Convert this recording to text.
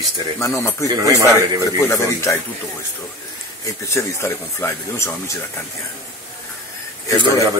Ma no, ma poi la verità in tutto questo è il piacere di stare con Fly, perché noi siamo amici da tanti anni. E allora.